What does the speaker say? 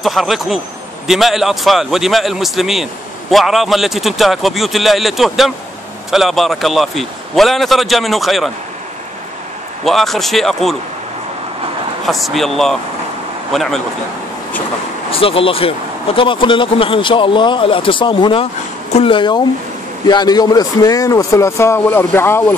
تحركه دماء الأطفال ودماء المسلمين وأعراضنا التي تنتهك وبيوت الله التي تهدم، فلا بارك الله فيه ولا نترجى منه خيرا. وآخر شيء أقوله، حسبي الله ونعم الوكيل. شكرا. جزاك الله خير. وكما قلنا لكم نحن إن شاء الله الاعتصام هنا كل يوم، يعني يوم الاثنين والثلاثاء والأربعاء.